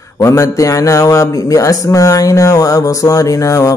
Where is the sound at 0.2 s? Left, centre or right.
Left.